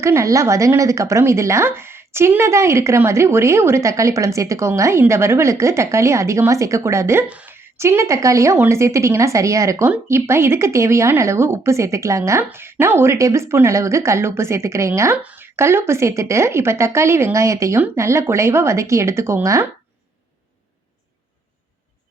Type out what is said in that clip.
நல்லா வதங்கினதுக்கப்புறம் இதில் சின்னதாக இருக்கிற மாதிரி ஒரே ஒரு தக்காளி பழம் சேர்த்துக்கோங்க. இந்த வறுவலுக்கு தக்காளி அதிகமாக சேர்க்கக்கூடாது. சின்ன தக்காளியாக ஒன்று சேர்த்துட்டிங்கன்னா சரியாக இருக்கும். இப்போ இதுக்கு தேவையான அளவு உப்பு சேர்த்துக்கலாங்க. நான் 1 டேபிள் ஸ்பூன் அளவுக்கு கல் உப்பு சேர்த்துக்கிறேங்க. கல் உப்பு சேர்த்துட்டு இப்போ தக்காளி வெங்காயத்தையும் நல்லா குழைவாக வதக்கி எடுத்துக்கோங்க.